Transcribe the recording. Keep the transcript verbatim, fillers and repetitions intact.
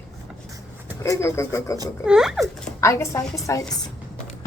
으구구구구구구. 알겠어, 알겠어, 알겠어.